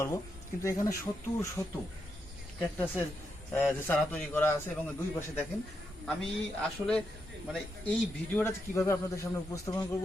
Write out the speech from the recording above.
পারবো। কিন্তু এখানে শত শত ক্যাকটাসের যে চারা তৈরি করা আছে এবং দুই পাশে দেখেন, আমি আসলে মানে এই ভিডিওটা কিভাবে আপনাদের সামনে উপস্থাপন করব।